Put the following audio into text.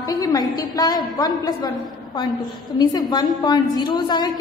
पे ही multiply 1 plus 1.2, तो means 1.0 हो जाएगा।